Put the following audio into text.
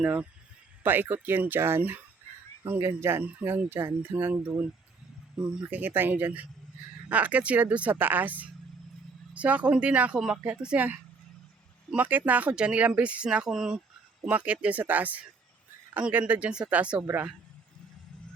No, paikot yan dyan. Hanggang dyan, hanggang dyan, hanggang dun. Makikita nyo dyan. Aakyat sila doon sa taas. So ako, hindi na ako umakyat kasi umakyat na ako dyan. Ilang beses na akong umakyat dyan sa taas. Ang ganda dyan sa taas, sobra.